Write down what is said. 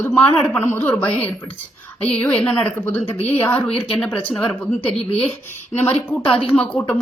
மாநாடு பண்ணும்போது ஒரு பயம் ஏற்பட்டுச்சு. ஐயோ என்ன நடக்க போகுதுன்னு தெரியலையே, யார் உயிருக்கு என்ன பிரச்சனை வரப்போகுதுன்னு தெரியலையே, இந்த மாதிரி கூட்டம் அதிகமாக கூட்டும்.